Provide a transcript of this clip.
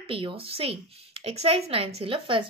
P of C. Exercise 9Cలో first.